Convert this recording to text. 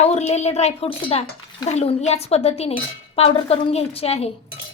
उरलेले ड्रायफ्रूटसुद्धा घालून याच पद्धतीने पावडर करून घ्यायचे आहे.